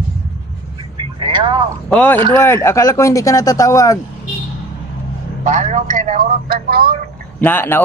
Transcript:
Iyo. Oh, Edward, akala ko hindi ka natatawag. Paano kay naurot na floor? Na.